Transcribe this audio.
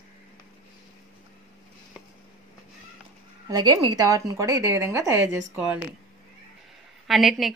అలాగే మిగతా వాటిని కూడా ఇదే విధంగా తయారు చేసుకోవాలి. అన్నిటినీ.